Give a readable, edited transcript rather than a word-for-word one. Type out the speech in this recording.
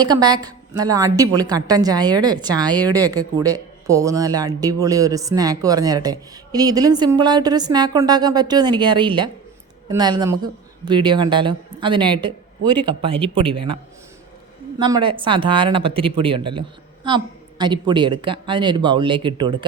Welcome back. നല്ല അടിപൊളി കട്ടൻ ചായയുടെയൊക്കെ കൂടെ പോകുന്ന നല്ല അടിപൊളി ഒരു സ്നാക്ക് പറഞ്ഞു തരട്ടെ. ഇനി ഇതിലും സിമ്പിളായിട്ടൊരു സ്നാക്ക് ഉണ്ടാക്കാൻ പറ്റുമെന്ന് എനിക്കറിയില്ല, എന്നാലും നമുക്ക് വീഡിയോ കണ്ടാലോ. അതിനായിട്ട് ഒരു കപ്പ് അരിപ്പൊടി വേണം. നമ്മുടെ സാധാരണ പത്തിരിപ്പൊടി ഉണ്ടല്ലോ, ആ അരിപ്പൊടി എടുക്കുക, അതിനൊരു ബൗളിലേക്ക് ഇട്ട് കൊടുക്കുക.